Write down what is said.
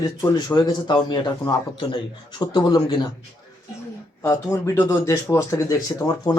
30-40 হয়ে গেছে, তাও মেয়েটার কোনো আপত্তি নেই। সত্য বললাম কিনা? তোমার ভিডিও তো দেশ প্রবাস থেকে দেখছি, তোমার ফোন।